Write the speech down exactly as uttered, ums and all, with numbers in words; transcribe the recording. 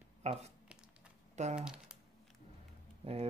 Αυτά. Ε,